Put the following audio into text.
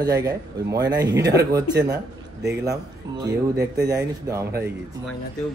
জায়গায়, ওই ময়না হিটার করছে না, দেখলাম কেউ দেখতে যায়নি, শুধু আমরাই গেছি। ময়নাতেও।